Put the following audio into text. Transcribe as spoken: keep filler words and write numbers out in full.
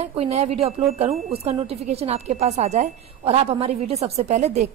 कोई नया video upload करूं उसका नोटिफिकेशन आपके पास आ जाए और आप हमारी वीडियो सबसे पहले देख।